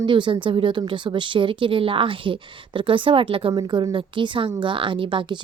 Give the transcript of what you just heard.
दिवसांचा व्हिडिओ तुमच्यासोबत शेअर केलेला आहे. तर कसं वाटलं कमेंट करून नक्की सांगा आणि बाकीचे.